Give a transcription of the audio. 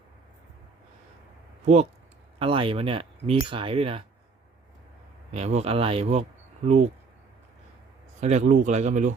พวกอะไหล่มันเนี่ยมีขายด้วยนะ เนี่ยพวกอะไหล่พวกลูก เขาเรียกลูกอะไรก็ไม่รู้